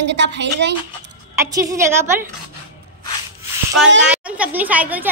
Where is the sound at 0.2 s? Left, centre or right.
Right.